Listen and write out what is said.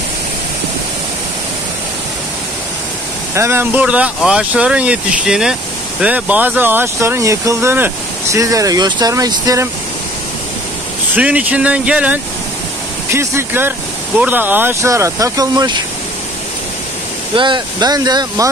Hemen burada ağaçların yetiştiğini ve bazı ağaçların yıkıldığını sizlere göstermek isterim. Suyun içinden gelen pislikler burada ağaçlara takılmış ve ben de